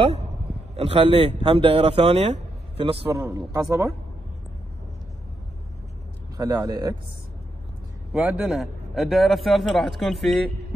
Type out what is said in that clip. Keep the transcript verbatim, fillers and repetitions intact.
نخليه هم دائرة ثانية في نصف القصبة، نخليها عليه X. وعندنا الدائرة الثالثة راح تكون في.